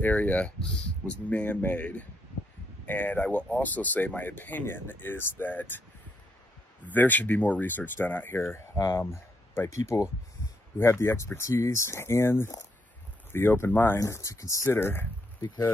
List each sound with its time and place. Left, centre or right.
0.0 s speech: left
6.8 s speech: left
8.7 s speech: left
9.7 s speech: left
10.8 s speech: left
13.9 s speech: left